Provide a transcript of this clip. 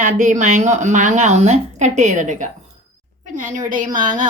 ആദ്യം ഈ മാങ്ങ ഒന്ന് കട്ട് ചെയ്തെടുക്കാം. അപ്പം ഞാനിവിടെ ഈ മാങ്ങ